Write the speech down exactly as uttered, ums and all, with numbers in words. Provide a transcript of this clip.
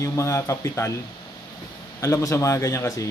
Yung mga kapital, alam mo sa mga ganyan kasi,